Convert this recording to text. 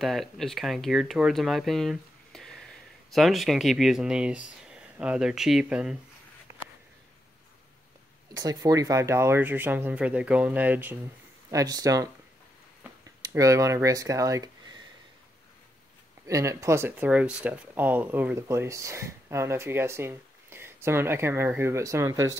that is kind of geared towards, in my opinion. So I'm just going to keep using these. They're cheap, and it's like $45 or something for the Goldenedge, and I just don't really want to risk that. Like, and it, plus it throws stuff all over the place. I don't know if you guys seen someone, I can't remember who, but someone posted